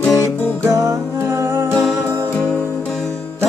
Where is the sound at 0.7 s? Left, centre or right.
Right.